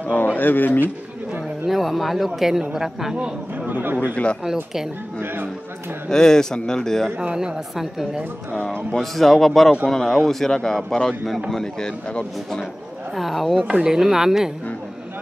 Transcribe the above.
E bɛ min? Ne wa ma alo kɛ wura kan. Wurigila. Alo kɛnɛ. E ye sentinelle de ye wa? Awɔ, ne wa sentinelle. Bon, sisan aw ka baaraw kɔnɔna na, aw sera ka baara jumɛn jumɛn de kɛ aw ka dugu kɔnɔ yan? O kule ni ma mɛn.